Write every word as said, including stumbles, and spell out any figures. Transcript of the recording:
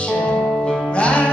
Right.